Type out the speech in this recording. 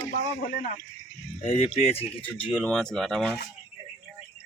বাবা ভোলে না। এই যে পেয়েছি কিছু জিওল মাছ, লাটা মাছ।